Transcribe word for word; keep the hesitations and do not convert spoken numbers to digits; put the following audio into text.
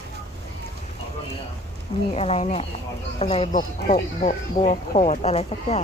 มีอะไรเนี่ย อะไรบกโคบบัวโขดอะไรสักอย่าง